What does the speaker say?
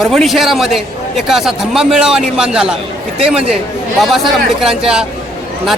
परभणी शहरामध्ये एक असा धम्मा मेळावा निर्माण झाला की ते म्हणजे बाबासाहेब आंबेडकरांच्या.